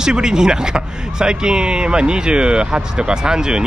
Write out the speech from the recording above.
しぶりになんか最近、まあ、28とか32。